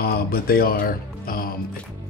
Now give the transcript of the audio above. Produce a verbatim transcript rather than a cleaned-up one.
Uh, but they are um,